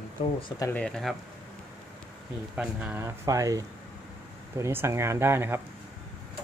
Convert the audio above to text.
ตู้สแตนเลสนะครับ มีปัญหาไฟ ตัวนี้สั่งงานได้นะครับ